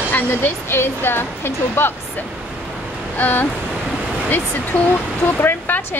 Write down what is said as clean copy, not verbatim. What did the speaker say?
And this is the control box. This two green button.